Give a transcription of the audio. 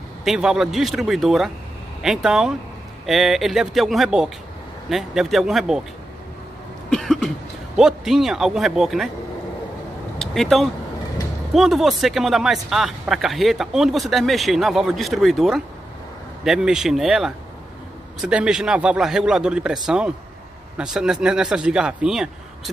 Tem válvula distribuidora. Então, ele deve ter algum reboque, né? Deve ter algum reboque. Ou tinha algum reboque, né? Então, quando você quer mandar mais ar para a carreta, onde você deve mexer? Na válvula distribuidora, deve mexer nela. Você deve mexer na válvula reguladora de pressão, nessas de garrafinha. Você